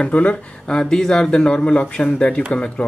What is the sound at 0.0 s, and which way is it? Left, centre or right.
Speech, left.